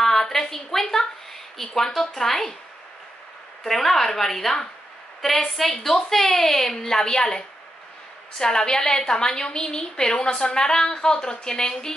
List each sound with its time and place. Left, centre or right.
0.0 s a sound: centre
1.6 s a woman's voice: centre
3.6 s a woman's voice: centre